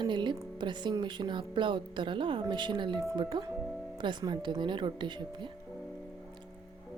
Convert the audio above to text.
ನಾನಿಲ್ಲಿ pressing machine, ಹಪ್ಪಳ ಒತ್ತಾರಲ್ಲ, ಆ ಮೆಷಿನಲ್ಲಿ ಇಟ್ಬಿಟ್ಟು ಪ್ರೆಸ್ ಮಾಡ್ತಿದ್ದೀನಿ ರೊಟ್ಟಿ ಶೇಪ್ಗೆ.